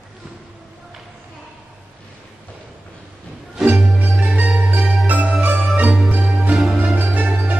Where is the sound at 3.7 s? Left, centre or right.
Centre.